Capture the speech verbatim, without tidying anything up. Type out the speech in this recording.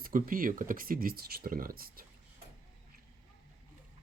Копійок, а таксі двісті чотирнадцять.